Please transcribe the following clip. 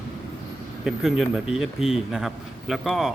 เป็นเครื่องยนต์แบบ ESP นะครับ แล้วก็